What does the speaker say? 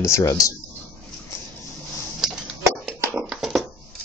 The threads.